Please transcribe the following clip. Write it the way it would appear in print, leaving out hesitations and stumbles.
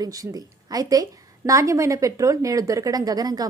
అయితే నాణ్యమైన పెట్రోల్ నేడు దొరకడం గగనంగా.